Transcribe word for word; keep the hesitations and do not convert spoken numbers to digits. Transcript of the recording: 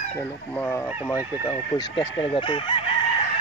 Yan, kung, ma- kung makikita, oh, first class talaga to.